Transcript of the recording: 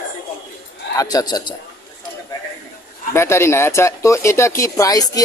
আচ্ছা আচ্ছা আচ্ছা, ব্যাটারি নাই। আচ্ছা, তো এটা কি প্রাইস কি?